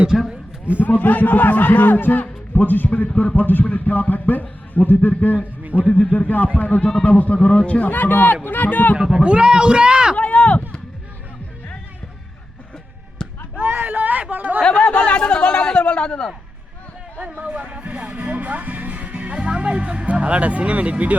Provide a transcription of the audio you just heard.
ইতিমধ্যে কিন্তু খেলা শুরু হয়েছে। 25 মিনিট করে 25 মিনিট খেলা থাকবে। অতিথিদেরকে আপ্যায়নের জন্য ব্যবস্থা করা হচ্ছে। আপনারা শান্তিপূর্ণভাবে আলাদা সিনেমেটিক ভিডিও।